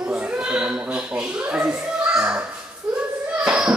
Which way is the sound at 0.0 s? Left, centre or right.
Centre.